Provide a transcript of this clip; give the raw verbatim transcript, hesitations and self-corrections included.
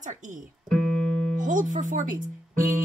Our E. Hold for four beats. E.